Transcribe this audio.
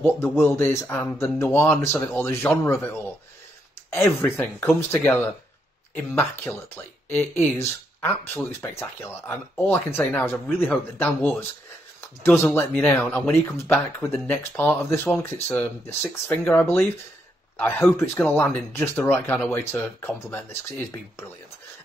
What the world is and the noirness of it all, the genre of it all. Everything comes together immaculately. It is absolutely spectacular. And all I can say now is I really hope that Dan Waters doesn't let me down. And when he comes back with the next part of this one, because it's the sixth finger, I believe, I hope it's going to land in just the right kind of way to complement this, because it has been brilliant.